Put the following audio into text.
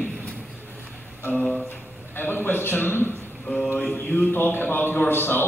I have a question. You talk about yourself.